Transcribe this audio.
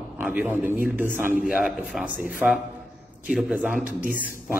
Environ de 1200 milliards de francs CFA, qui représente 10.